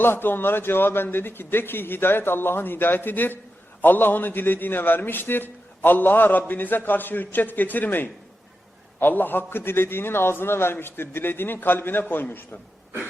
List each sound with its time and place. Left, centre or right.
0.0 s a man's voice: left